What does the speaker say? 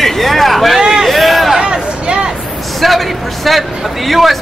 Yeah. Yes, yes. 70% of the U.S.